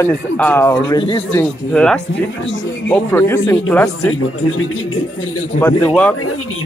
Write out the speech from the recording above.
Are releasing plastic or producing plastic, but the work.